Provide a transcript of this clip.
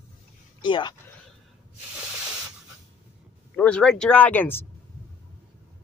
Yeah. There's red dragons.